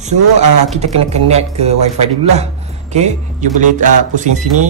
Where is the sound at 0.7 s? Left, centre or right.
Centre.